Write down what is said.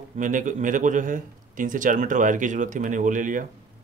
मेरे को जो है 3 से 4 मीटर वायर की ज़रूरत थी, मैंने वो ले लिया।